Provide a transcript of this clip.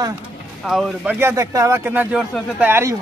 और बगिया देखता है कितना जोर शोर से तैयारी।